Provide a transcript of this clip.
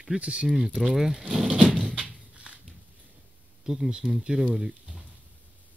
Теплица 7-метровая. Тут мы смонтировали.